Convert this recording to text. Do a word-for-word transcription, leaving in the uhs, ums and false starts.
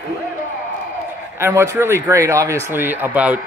And what's really great, obviously, about